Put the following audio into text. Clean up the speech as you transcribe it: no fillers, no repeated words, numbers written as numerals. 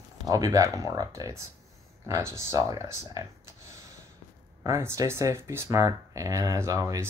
I'll be back with more updates. That's just all I gotta say. Alright, stay safe, be smart, and as always,